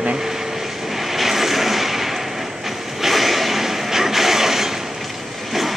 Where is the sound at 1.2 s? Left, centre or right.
Centre.